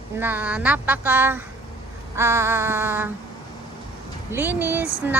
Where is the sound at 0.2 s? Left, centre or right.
Centre.